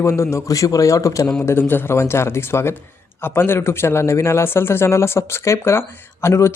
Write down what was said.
बंधूंनो, कृषीपुरा या यूट्यूब चॅनलमध्ये तुमच्या सर्वांचे हार्दिक स्वागत. आपण जर यूट्यूब चॅनलला नवीन आला असाल तर चॅनलला सबस्क्राईब करा आणि रोज.